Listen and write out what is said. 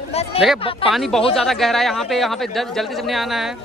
देखिए पानी बहुत ज़्यादा गहरा है यहाँ पे, यहाँ पे जल्दी से नहीं आना है।